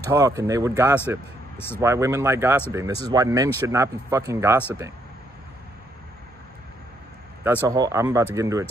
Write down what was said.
Talk and they would gossip. This is why women like gossiping. This is why men should not be fucking gossiping. That's a whole, I'm about to get into a